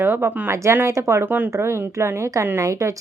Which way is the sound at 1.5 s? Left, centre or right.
Right.